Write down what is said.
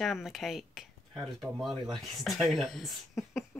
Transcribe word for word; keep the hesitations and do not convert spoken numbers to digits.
Jam the cake. How does Bob Marley like his donuts?